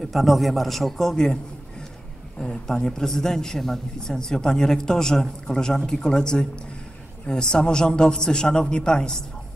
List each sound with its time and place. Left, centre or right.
0.0 s a man's voice: centre